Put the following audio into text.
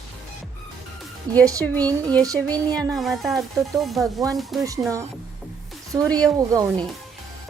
यशविन. यशविन या नावाचा अर्थ तो भगवान कृष्ण, सूर्य उगवणे.